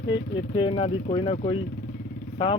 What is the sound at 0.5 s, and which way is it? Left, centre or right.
Speech, left.